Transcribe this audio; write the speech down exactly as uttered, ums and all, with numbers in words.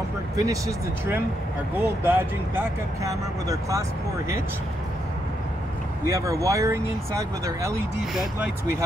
Bumper finishes the trim, our gold badging, backup camera with our class four hitch. We have our wiring inside with our L E D bed lights. We have